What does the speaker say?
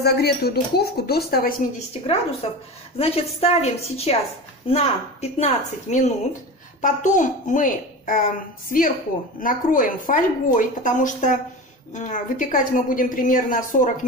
Разогретую духовку до 180 градусов. Значит, ставим сейчас на 15 минут. Потом мы сверху накроем фольгой, потому что выпекать мы будем примерно 40